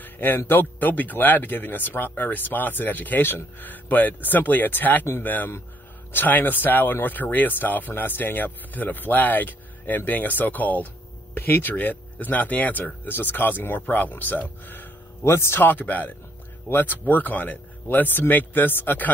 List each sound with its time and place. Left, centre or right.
0.0 s a sound: left
0.5 s speech: left
15.6 s speech: left